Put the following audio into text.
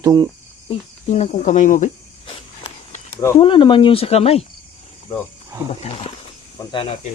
Itong, eh, tingnan kong kamay mo, be. Bro. Wala naman yun sa kamay. Bro, Iba talaga. Punta natin.